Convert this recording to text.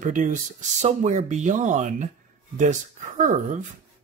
Produce somewhere beyond this curve.